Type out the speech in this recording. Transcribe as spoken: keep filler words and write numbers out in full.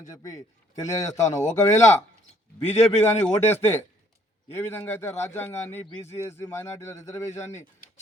చెప్పి తెలియజేస్తాను. ఒకవేళ బీజేపీ కానీ ఓటేస్తే ఏ విధంగా అయితే రాజ్యాంగాన్ని, బీసీ, ఎస్సీ, మైనార్టీల రిజర్వేషన్ని.